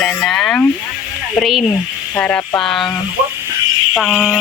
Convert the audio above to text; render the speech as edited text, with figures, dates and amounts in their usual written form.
Ng frame para pang.